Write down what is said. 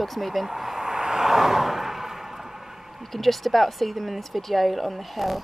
Dogs moving. You can just about see them in this video on the hill.